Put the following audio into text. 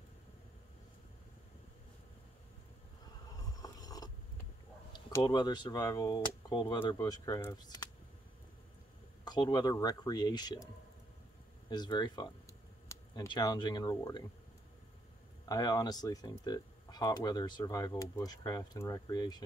Cold weather survival, cold weather bushcraft, cold weather recreation is very fun and challenging and rewarding. I honestly think that hot weather survival, bushcraft, and recreation